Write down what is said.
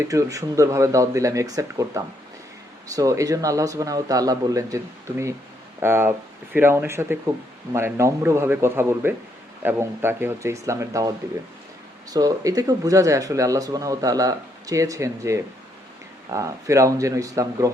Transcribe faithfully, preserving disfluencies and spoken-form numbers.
একটু সুন্দরভাবে দাওয়াত দিলে আমি অ্যাকসেপ্ট করতাম। সো এই জন্য আল্লাহ সুবহানাহু ওয়া তাআলা বললেন যে তুমি ফিরাউনের সাথে খুব মানে নম্রভাবে কথা বলবে এবং তাকে হচ্ছে ইসলামের দাওয়াত দিবে। সো এ থেকেও বোঝা যায় আসলে আল্লাহ সুবহানাহু ওয়া তাআলা চেয়েছেন যে ফিরাউন যেন ইসলাম গ্রহণ।